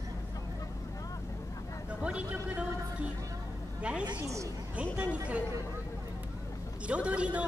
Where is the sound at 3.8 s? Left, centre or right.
Centre.